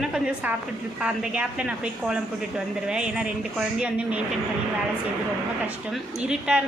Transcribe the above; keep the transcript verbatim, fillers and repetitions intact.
கொஞ்சம் சாப்பிட்டுட்டு இருப்பா. அந்த கேப்பில் நான் போய் கோலம் போட்டுட்டு வந்துடுவேன். ஏன்னா ரெண்டு குழந்தையும் வந்து மெயின்டைன் பண்ணி வேலை செய்கிறது ரொம்ப கஷ்டம். இருட்டாக.